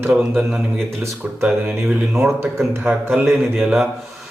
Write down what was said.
ಒಂದನ್ನು ನಿಮಗೆ ತಿಳಿಸ್ಕೊಡ್ತಾ ಇದ್ದೇನೆ. ನೀವು ಇಲ್ಲಿ ನೋಡ್ತಕ್ಕಂತಹ ಕಲ್ಲೇನಿದೆಯಲ್ಲ,